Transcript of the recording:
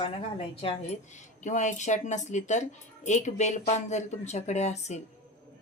पानं घालायची आहेत किंवा 108 नसली तर एक बेलपान जर तुमच्याकडे असेल.